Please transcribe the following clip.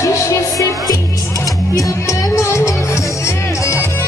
Mississippi.